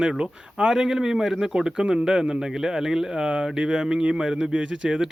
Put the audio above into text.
ഉള്ളൂ. ആരെങ്കിലും ഈ മരുന്ന് കൊടുക്കുന്നുണ്ട് എന്നുണ്ടെങ്കിൽ, അല്ലെങ്കിൽ ഡിവേമിങ് ഈ മരുന്ന് ഉപയോഗിച്ച് ചെയ്തിട്ടുണ്ട്.